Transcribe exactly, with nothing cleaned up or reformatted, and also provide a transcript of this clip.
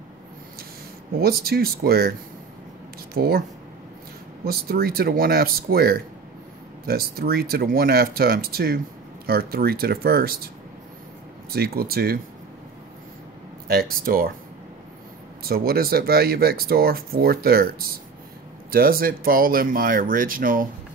Well, what's two squared? It's four. What's three to the one half squared? That's three to the one half times two, or three to the first. It's equal to x star. So what is that value of x star? four thirds. Does it fall in my original